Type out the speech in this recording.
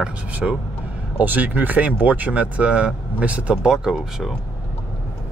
Ergens of zo. Al zie ik nu geen bordje met Mr. Tobacco of zo.